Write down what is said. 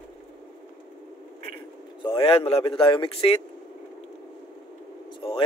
So ayan, malapit na tayo mix it. So